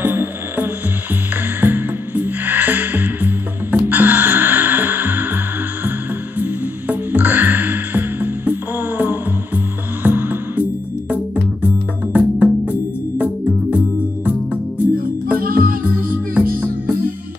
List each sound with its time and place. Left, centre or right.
0.0 s music: right